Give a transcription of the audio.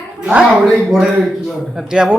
হ্যাঁ, ওটাই বোর্ডের কি টেবল।